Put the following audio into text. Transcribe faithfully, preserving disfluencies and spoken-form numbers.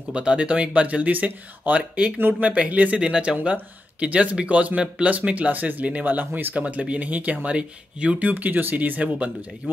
को बता देता हूँ एक बार जल्दी से। और एक नोट मैं पहले से देना चाहूँगा कि जस्ट because मैं प्लस में क्लासेस लेने वाला हूँ, इसका मतलब ये नहीं कि हमारे यूट्यूब की जो सीरीज़ है वो बंद हो जाएगी।